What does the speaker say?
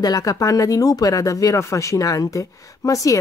Della capanna di lupo era davvero affascinante, ma si era